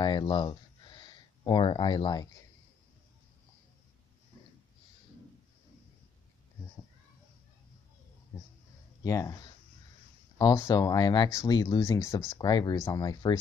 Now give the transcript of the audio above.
I love or I like. Yeah. Also, I am actually losing subscribers on my first